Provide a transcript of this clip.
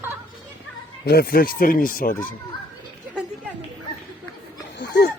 Reflekslerim iyi sadece. Kendi kendine.